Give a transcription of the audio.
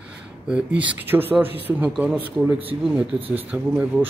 Իսկ 450 հոգանոց կոլեկտիվում, եթե ձեզ թվում է, որ